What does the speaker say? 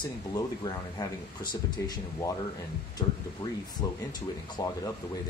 Sitting below the ground and having precipitation and water and dirt and debris flow into it and clog it up the way